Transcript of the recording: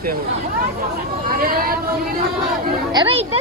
अरे इथं.